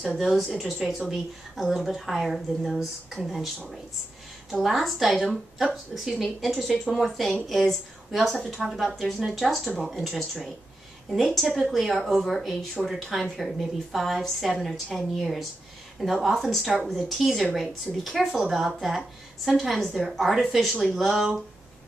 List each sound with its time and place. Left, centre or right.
0.6 s a woman's voice: centre
4.6 s a woman's voice: centre
12.8 s speech: centre
13.2 s a woman's voice: centre